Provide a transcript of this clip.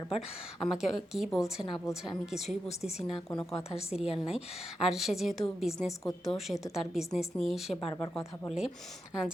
বারবার আমাকে কি বলছে না বলছে আমি কিছুই বুঝতেছি না, কোনো কথার সিরিয়াল নাই। আর সে যেহেতু বিজনেস করতো, সেহেতু তার বিজনেস নিয়ে সে বারবার কথা বলে।